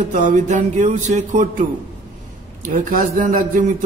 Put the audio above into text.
તો આ વિધાન કેવું છે? ખોટું. હવે ખાસ ધ્યાન રાખજો મિત્રો.